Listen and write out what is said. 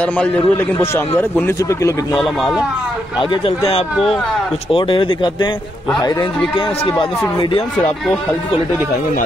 माल जरूर है लेकिन बहुत शानदार है, 19 रुपये किलो बिकने वाला माल है। आगे चलते हैं, आपको कुछ और ढेरे दिखाते हैं जो हाई रेंज बिके हैं, उसके बाद में फिर मीडियम, फिर आपको हल्की क्वालिटी दिखाएंगे माल।